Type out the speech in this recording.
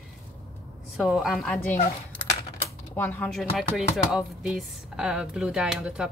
So I'm adding 100 microliter of this blue dye on the top.